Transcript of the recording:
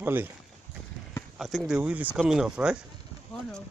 I think the wheel is coming off, right? Oh no.